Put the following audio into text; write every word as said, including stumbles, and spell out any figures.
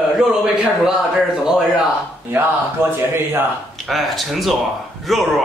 肉肉被开除了，这是怎么回事啊？你呀，给我解释一下。哎，陈总啊，肉肉。